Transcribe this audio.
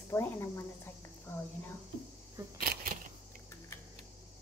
Split and then one that's like full, you know?